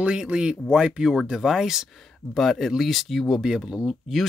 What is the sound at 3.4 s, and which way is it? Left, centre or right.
Speech, centre.